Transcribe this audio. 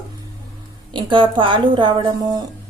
ఇంకా పాలు రావడము.